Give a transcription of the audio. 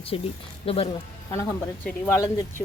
செடி இது பாருங்க, கனகாம்பரம் செடி வளர்ந்துடுச்சு.